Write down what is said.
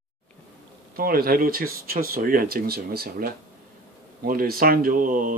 當我哋睇到出水係正常嘅時候咧，我哋閂咗個。